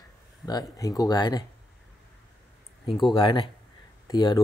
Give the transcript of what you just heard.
Đấy, hình cô gái này. Hình cô gái này thì đối.